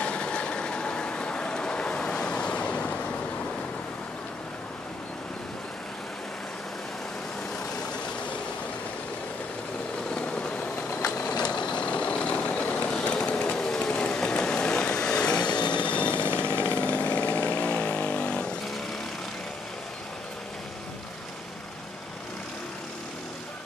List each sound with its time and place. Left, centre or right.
0.0 s vehicle: centre
10.1 s vehicle: centre
16.3 s chainsaw: left